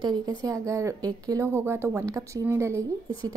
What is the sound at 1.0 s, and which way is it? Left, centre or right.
Speech, right.